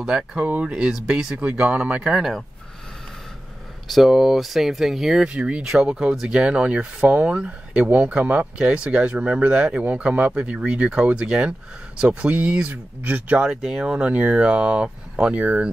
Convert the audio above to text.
That code is basically gone on my car now. So same thing here, if you read trouble codes again on your phone, it won't come up. Okay, so guys, remember that it won't come up if you read your codes again. So please just jot it down on your